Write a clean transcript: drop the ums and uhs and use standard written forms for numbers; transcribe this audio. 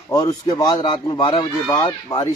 और उसके बाद रात में 12 बजे बाद बारिश।